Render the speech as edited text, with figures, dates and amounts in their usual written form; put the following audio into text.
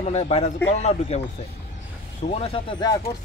মানে virus corona ঢুকে পড়ছে। সুমনের সাথে দেখা করছে।